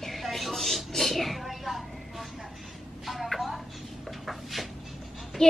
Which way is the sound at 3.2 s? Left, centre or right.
Centre.